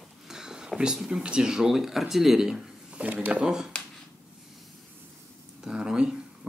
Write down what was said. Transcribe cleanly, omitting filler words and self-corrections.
Приступим к тяжелой артиллерии. Первый готов. Второй.